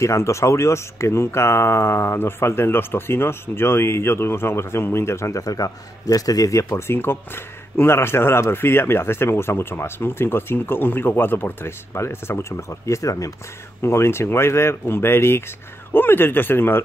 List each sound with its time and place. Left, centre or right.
0.0 s speech: left
7.0 s speech: left
13.8 s speech: left